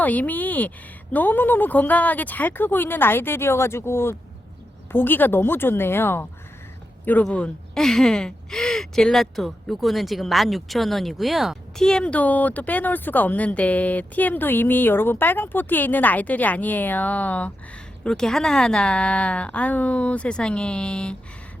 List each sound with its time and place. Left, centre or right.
0.0 s speech: centre
11.9 s speech: centre
18.0 s a woman's voice: centre